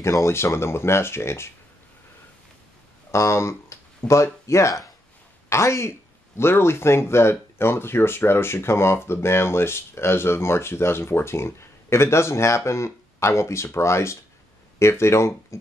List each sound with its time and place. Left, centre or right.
0.0 s speech: left
3.1 s speech: left